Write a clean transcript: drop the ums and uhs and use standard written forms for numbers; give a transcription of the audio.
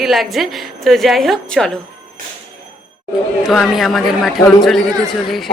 লাগছে। তো যাই হোক, চলো। তো আমি আমাদের মাঠে অঞ্জলি দিতে চলে এসেছি।